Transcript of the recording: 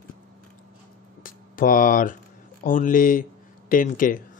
for only 10k.